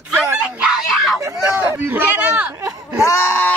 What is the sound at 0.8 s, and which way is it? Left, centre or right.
Screaming, centre.